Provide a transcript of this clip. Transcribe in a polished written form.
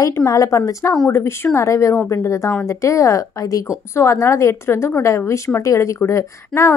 Guide மேலே பறந்துச்சுன்னா அவங்களோட விஷயம் நிறைவேறும் அப்படின்றது தான் வந்துட்டு ஐதீகம். ஸோ அதனால் அதை எடுத்துகிட்டு வந்து உன்னோட விஷ் மட்டும் எழுதி கொடு, நான்.